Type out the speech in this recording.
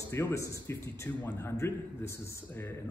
Steel. This is 52100. This is an